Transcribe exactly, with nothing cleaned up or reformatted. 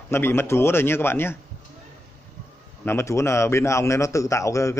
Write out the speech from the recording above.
Nó bị mất chúa rồi nhé các bạn nhé. Là mất chúa là bên ong này nó tự tạo cái,